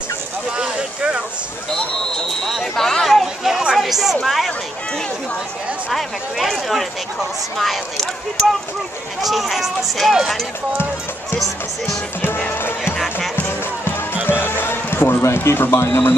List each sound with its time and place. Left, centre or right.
0.6 s a sound: right
2.4 s a sound: centre
3.7 s a woman's voice: centre
5.9 s speech: centre
12.5 s speech: left
13.4 s music: left
14.2 s basketball bounce: left